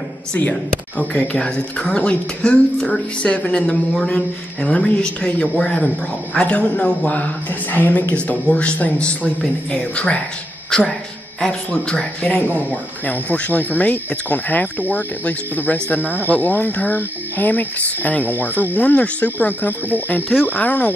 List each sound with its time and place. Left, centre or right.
1.1 s a woman's voice: left
7.7 s speech: left
11.4 s a woman's voice: centre
12.2 s speech: left